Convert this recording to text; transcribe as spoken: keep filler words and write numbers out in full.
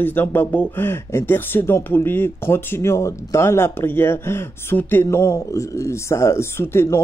Président Gbagbo, intercédons pour lui, continuons dans la prière, soutenons, sa, soutenons.